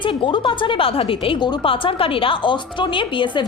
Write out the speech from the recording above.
গরু পাচারে বাধা দিতেই গরু পাচারকারীরা অস্ত্র নিয়ে বিএসএফ।